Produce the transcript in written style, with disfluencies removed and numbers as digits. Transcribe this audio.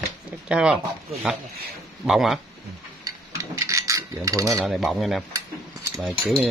Chắc không? Hả? Bọng hả? Vậy anh Phương nói là này bọng nha anh em. Mà kiểu như.